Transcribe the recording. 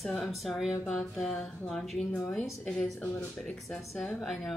So I'm sorry about the laundry noise. It is a little bit excessive. I know.